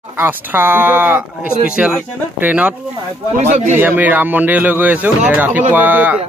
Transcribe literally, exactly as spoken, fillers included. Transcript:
আস্থা স্পেচিয়েল ট্ৰেইনত আজি আমি ৰাম মন্দিৰলৈ গৈ আছোঁ। ৰাতিপুৱা।